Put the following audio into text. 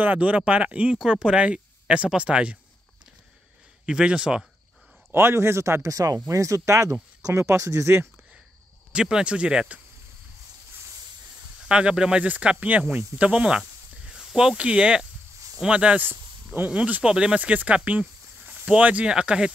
Isoladora para incorporar essa pastagem. E vejam só, olha o resultado, pessoal. Um resultado, como eu posso dizer, de plantio direto. Ah, Gabriel, mas esse capim é ruim. Então vamos lá. Qual que é um dos problemas que esse capim pode acarretar?